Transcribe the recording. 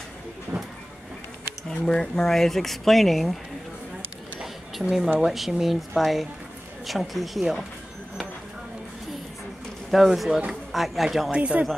And Mariah's explaining to Mima what she means by chunky heel. Those look, I don't like those on.